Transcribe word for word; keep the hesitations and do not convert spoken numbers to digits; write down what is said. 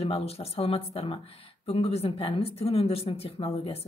Білім алушылар, саламатсыздар ма? Бүгінгі біздің пәніміз тігін өндірісінің технологиясы.